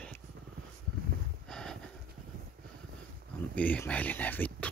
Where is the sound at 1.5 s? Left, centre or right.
Centre.